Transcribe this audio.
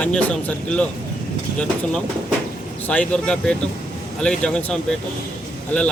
ఆంజనేయ స్వామి సర్కిల్లో జరుపుతున్నాం. సాయి దుర్గా పీఠం, అలాగే జగన్ స్వామి పీఠం, అలాగే.